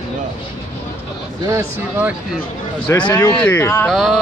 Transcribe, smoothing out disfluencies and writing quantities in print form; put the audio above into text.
Gde si, Vaki? Gde si, Ljuki?